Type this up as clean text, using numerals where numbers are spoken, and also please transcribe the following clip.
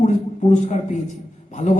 পুরস্কার পেয়েছি। ভালো।